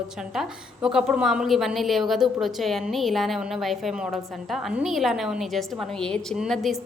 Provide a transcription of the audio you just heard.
అంట. ఒకప్పుడు మామూలుగా ఇవన్నీ లేవు కదా, ఇప్పుడు వచ్చాయన్నీ ఇలానే ఉన్నాయి. వైఫై మోడల్స్ అంట, అన్నీ ఇలానే ఉన్నాయి. జస్ట్ మనం ఏ చిన్నది.